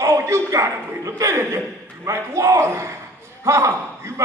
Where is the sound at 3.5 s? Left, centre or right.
Right.